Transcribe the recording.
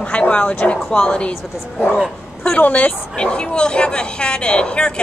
Hypoallergenic qualities with his poodleness. And he will have had a haircut.